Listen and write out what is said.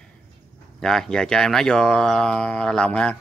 Rồi giờ cho em nó vô lồng ha.